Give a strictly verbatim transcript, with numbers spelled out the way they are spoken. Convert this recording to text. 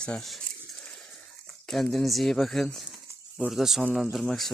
Kendinize iyi bakın. Burada sonlandırmak.